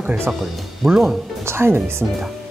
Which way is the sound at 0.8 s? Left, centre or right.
Centre.